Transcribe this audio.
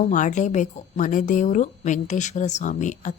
ಮಾಡಲೇಬೇಕು. ಮನೆ ದೇವರು ವೆಂಕಟೇಶ್ವರ ಸ್ವಾಮಿ.